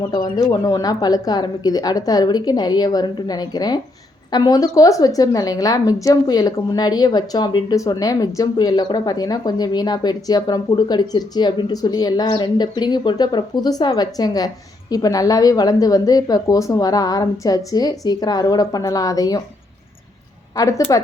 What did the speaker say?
மூட்டை வந்து ஒன்று ஒன்றா பழுக்க ஆரம்பிக்குது. அடுத்த அறுவடைக்கு நிறைய வரும்ன்ட்டு நினைக்கிறேன். நம்ம வந்து கோஸ் வச்சுருந்தோம் இல்லைங்களா, மிக்ஜம் புயலுக்கு முன்னாடியே வச்சோம் அப்படின்ட்டு சொன்னேன். மிக்ஜம் புயலில் கூட பார்த்திங்கன்னா கொஞ்சம் வீணாக போயிடுச்சு, அப்புறம் புழு கடிச்சிருச்சு அப்படின்ட்டு சொல்லி எல்லாம் ரெண்டு பிடுங்கி போட்டு அப்புறம் புதுசாக வச்சேங்க. இப்போ நல்லாவே வளர்ந்து வந்து இப்போ கோஸும் வர ஆரம்பிச்சாச்சு. சீக்கிரம் அறுவடை பண்ணலாம் அதையும். அடுத்து.